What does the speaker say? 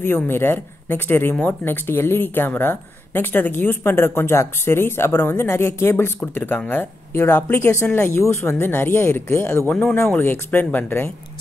View mirror, next remote, next LED camera, next அதுக்கு use பண்ணுற கொஞ்சம் அக்சரிஸ், அப்புறம் வந்து நிறைய கேபிள்ஸ் கொடுத்துருக்காங்க. இதோட அப்ளிகேஷனில் யூஸ் வந்து நிறைய இருக்குது. அது ஒன்று ஒன்றா உங்களுக்கு எக்ஸ்பிளைன் பண்ணுறேன்.